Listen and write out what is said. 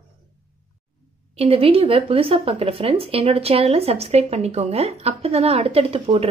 இந்த வீடியோவை புதுசாக பார்க்குற ஃப்ரெண்ட்ஸ் என்னோட சேனலை சப்ஸ்கிரைப் பண்ணிக்கோங்க. அப்போ தான் அடுத்தடுத்து போடுற